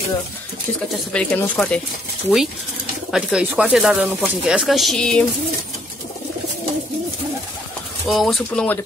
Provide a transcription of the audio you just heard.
Știți că această pereche nu scoate pui, adică îi scoate, dar nu poate să-i crească și o să pun ouă de